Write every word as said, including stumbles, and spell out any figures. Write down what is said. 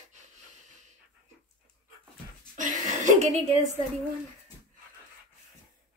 Can you guess thirty-one?